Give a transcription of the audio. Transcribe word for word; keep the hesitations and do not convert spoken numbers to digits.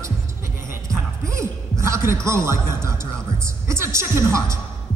It cannot be. But how can it grow like that, Doctor Alberts? It's a chicken heart.